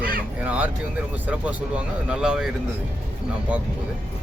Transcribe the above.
ஏன்னா ஆர்த்தி வந்து ரொம்ப சிறப்பாக சொல்லுவாங்க, அது நல்லாவே இருந்தது நான் பார்க்கும்போது.